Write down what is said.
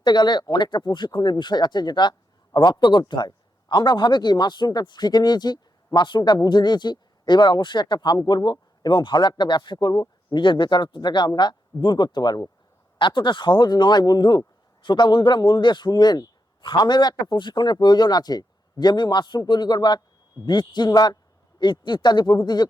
গেলে অনেকটা প্রশিক্ষণের বিষয় আছে যেটা রপ্ত করতে হয়। আমরা ভাবে কি মাশরুমটা শিখে নিয়েছি, মাশরুমটা বুঝে নিয়েছি, এবার অবশ্যই একটা ফার্ম করব এবং ভালো একটা ব্যবসা করব, নিজের বেকারত্বটাকে আমরা দূর করতে পারবো। এতটা সহজ নয় বন্ধু। শ্রোতা বন্ধুরা মন দিয়ে শুনবেন, ফার্মেরও একটা প্রশিক্ষণের প্রয়োজন আছে। যেমনি মাশরুম তৈরি করবার, বীজ চিনবার ইত্যাদি প্রভৃতি যে।